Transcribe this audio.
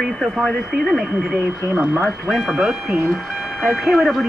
So far this season, making today's game a must-win for both teams. As KYW.